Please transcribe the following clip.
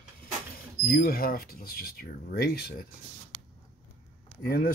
You have to, let's just erase it. In the